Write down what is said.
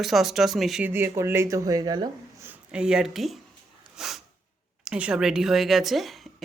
Sauce toss মিশিয়ে দিয়ে করলেই তো হয়ে গেল, এই আর কি। এসব রেডি হয়ে গেছে।